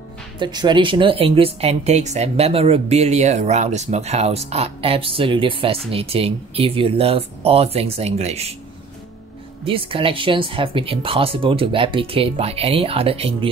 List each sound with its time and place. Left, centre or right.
0.4 s a woman's voice: centre
9.7 s a woman's voice: right